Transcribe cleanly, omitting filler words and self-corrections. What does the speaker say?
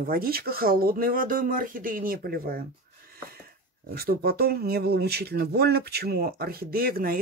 Водичка, холодной водой мы орхидеи не поливаем, чтобы потом не было мучительно больно. Почему орхидея гноит?